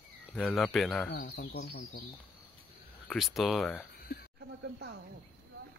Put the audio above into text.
在那边啊。啊，反光反光。 Crystal 哎。看到更大哦。